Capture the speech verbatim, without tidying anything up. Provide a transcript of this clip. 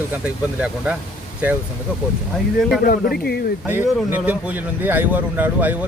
అంత ఇబ్బంది లేకుండా చేయవలసిందిగా కోరుచున్నాం. ఇప్పుడు ఆ గుడికి నిత్యం పూజలు ఉంది. ఐవర్ ఉన్నాడు. ఐవర్.